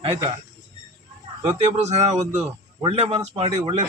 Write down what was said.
ಆಯಿತಾ? ಪ್ರತಿಯೊಬ್ಬರು ಸಹ ಒಂದು ಒಳ್ಳೆ ಮನಸ್ಸು ಮಾಡಿ ಒಳ್ಳೆ.